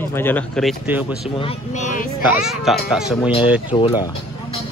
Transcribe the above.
Majalah kereta apa semua. Tak semua yang retro lah.